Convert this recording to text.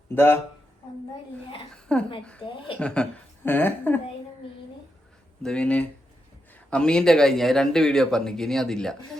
എന്താ? ഒന്നുമില്ല. മറ്റേ എന്തായാലും മീന്. ഇത് പിന്നെ അമ്മീന്റെ കഴിഞ്ഞ രണ്ട് വീഡിയോ പറഞ്ഞു, ഇനി അതില്ല.